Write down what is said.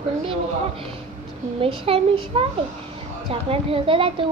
คุณดีไหมคะ ไม่ใช่ไม่ใช่ จากนั้นเธอก็ได้จะ